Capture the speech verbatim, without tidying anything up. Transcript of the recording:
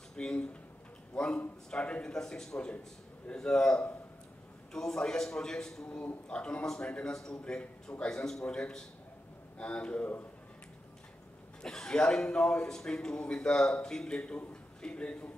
Sprint one started with the six projects. There is a two five S projects, two autonomous maintenance, two breakthrough Kaizens projects, and uh, we are in now sprint two with the three breakthrough, three breakthrough.